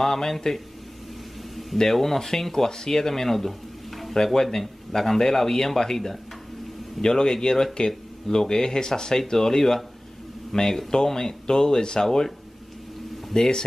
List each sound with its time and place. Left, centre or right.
0.0 s speech: centre
1.8 s speech: centre
4.1 s speech: centre
13.3 s speech: left